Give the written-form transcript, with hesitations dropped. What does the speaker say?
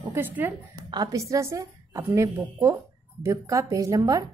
Okay student, आप इस तरह से अपने बुक का पेज नंबर।